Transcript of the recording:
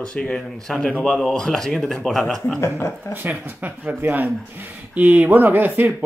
Siguen, se han renovado la siguiente temporada. Efectivamente. Y bueno, qué decir,